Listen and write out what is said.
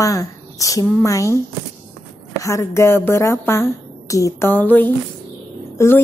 尋買。Harga berapa？幾多鐳？鐳。